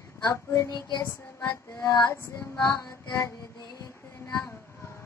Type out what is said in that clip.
अपनी किस्मत आजमा कर देखना।